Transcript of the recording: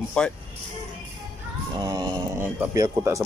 4. Tapi aku tak